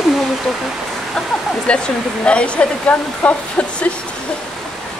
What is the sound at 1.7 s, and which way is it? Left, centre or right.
Speech, centre.